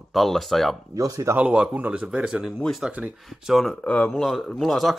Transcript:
tallessa, ja jos siitä haluaa kunnollisen version, niin muistaakseni se on, mulla on.